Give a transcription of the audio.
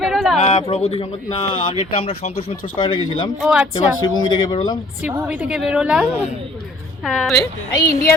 হ্যাঁ, প্রগতি সংঘ না, আগেরটা আমরা সন্তোষ মিত্র স্কোয়ারে গেছিলাম। ও আচ্ছা। এবার শ্রীভূমি থেকে বেরোলাম। শ্রীভূমি থেকে বেরোলাম। হ্যাঁ, এই ইন্ডিয়া।